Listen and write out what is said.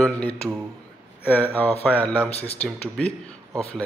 Don't need to our fire alarm system to be offline.